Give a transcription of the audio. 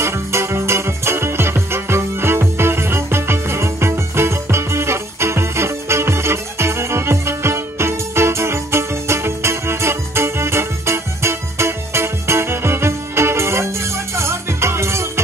(no speech)